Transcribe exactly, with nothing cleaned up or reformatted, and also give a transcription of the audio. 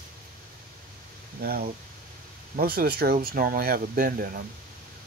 Now, most of the strobes normally have a bend in them.